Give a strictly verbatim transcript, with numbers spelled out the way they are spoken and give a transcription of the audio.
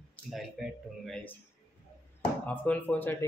Dial pad tone guys. After on phone setting.